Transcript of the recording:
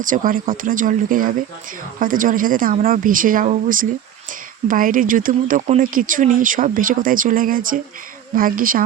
ঘরে কতটা জল ঢুকে যাবে, হয়তো জলের সাথে সাথে আমরাও ভেসে যাবো বুঝলে। বাইরে জুতো মুতো কোনো কিছু নেই, সব ভেসে কোথায় চলে গেছে। ভাগ্যিস।